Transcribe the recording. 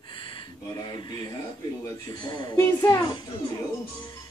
But I'd be happy to let you borrow Peace out. Wheel.